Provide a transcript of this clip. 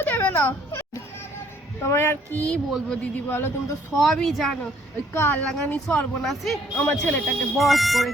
দেবে না। তোমায় আর কি বলবো দিদি বলো, তুমি তো সবই জানো। ওই কাল লাগানি সর্বনাশী আমার ছেলেটাকে বস করে।